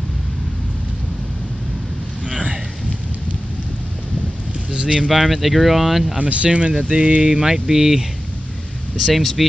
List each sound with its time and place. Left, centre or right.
4.7 s speech: right
5.1 s speech: centre
6.1 s speech: right
6.9 s a sound: right; by 8.0 s centre
9.0 s speech: centre